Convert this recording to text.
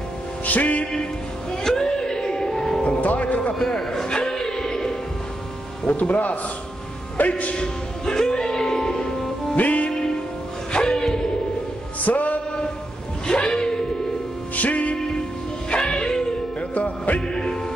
Shi. Tantai, troca a perna. Outro braço. Eight. Ni. San. Shi. Tenta. Ei.